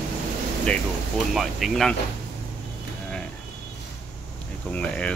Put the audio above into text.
Đầy đủ full mọi tính năng. Đấy. Công nghệ.